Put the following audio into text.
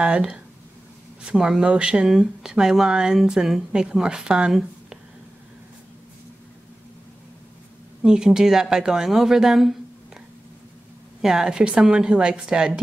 Add some more motion to my lines and make them more fun. You can do that by going over them. Yeah, if you're someone who likes to add